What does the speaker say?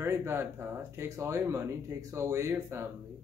Very bad path, takes all your money, takes away your family.